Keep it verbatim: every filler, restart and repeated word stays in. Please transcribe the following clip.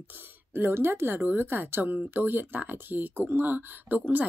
Lớn nhất là đối với cả chồng tôi hiện tại thì cũng, ờ, tôi cũng giải.